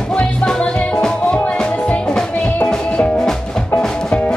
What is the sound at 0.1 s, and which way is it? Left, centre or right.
Music, centre.